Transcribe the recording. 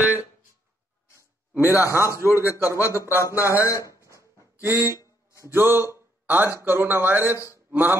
मेरा हाथ जोड़ के करबद्ध प्रार्थना है कि जो आज कोरोना वायरस।